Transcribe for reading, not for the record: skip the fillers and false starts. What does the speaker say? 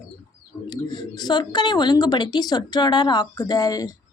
சொற்களை ஒழுங்குபடுத்தி சொற்றொடராக்குதல்.